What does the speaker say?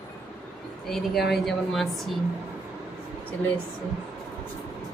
এইদিকে আবার এই যে আমার মাসি চলে এসছে।